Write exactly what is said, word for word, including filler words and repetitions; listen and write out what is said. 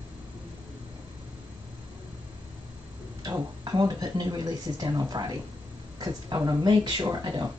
Oh, I want to put new releases down on Friday 'cause I wanna make sure I don't.